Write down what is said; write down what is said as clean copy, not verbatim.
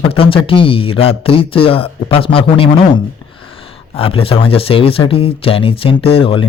भक्तांसाठी रात्रीच उपासमार होणे म्हणून आपल्या सर्वांच्या सेवेसाठी Chinese centre all.